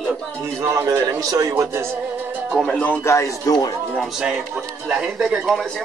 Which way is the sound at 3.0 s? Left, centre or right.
Left.